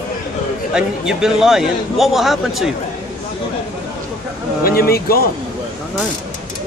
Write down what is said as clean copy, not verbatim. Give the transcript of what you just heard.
And you've been lying. What will happen to you when you meet God? I don't know.